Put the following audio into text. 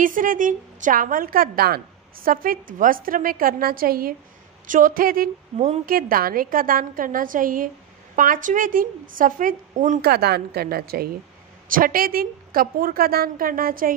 तीसरे दिन चावल का दान सफ़ेद वस्त्र में करना चाहिए। चौथे दिन मूंग के दाने का दान करना चाहिए। पांचवें दिन सफ़ेद ऊन का दान करना चाहिए। छठे दिन कपूर का दान करना चाहिए।